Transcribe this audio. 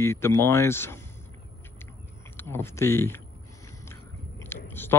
Demise of the